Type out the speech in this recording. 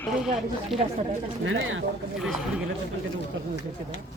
गाडीची स्पीड असतात. नाही, नाही, आपण स्पीड गेलं तर पण त्यांना उतरतो.